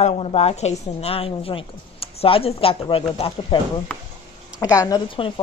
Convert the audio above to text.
I don't want to buy a case and I ain't gonna drink them. So I just got the regular Dr. Pepper. I got another 24.